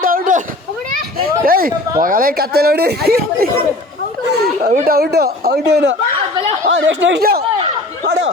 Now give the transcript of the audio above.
Out. ಏಯ್, ಹೋಗಲೇ ಕತ್ತೆ ನೋಡಿ. Out, out, out. ಹಾಂ, ನೆಕ್ಸ್ಟ್, ನೆಕ್ಸ್ಟ್ ಮಾಡು.